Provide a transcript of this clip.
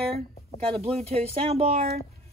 Got a Bluetooth soundbar.